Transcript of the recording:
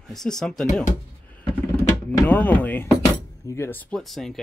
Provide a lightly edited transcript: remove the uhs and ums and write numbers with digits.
This is something new. Normally, you get a split sink.